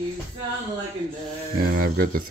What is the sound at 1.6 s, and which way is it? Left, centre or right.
Speech, right.